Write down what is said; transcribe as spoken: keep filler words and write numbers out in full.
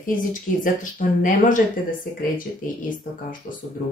Fizički, zato što ne možete da se krećete isto kao što su drugi.